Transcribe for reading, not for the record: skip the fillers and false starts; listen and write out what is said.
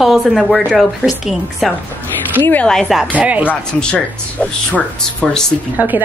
Holes in the wardrobe for skiing. So we realize that. All right. We got some shirts, shorts for sleeping. Okay,